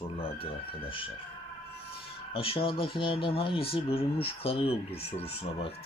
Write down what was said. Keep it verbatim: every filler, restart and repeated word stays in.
Sorulardır arkadaşlar. Aşağıdakilerden hangisi bölünmüş karayoludur sorusuna baktığımızda.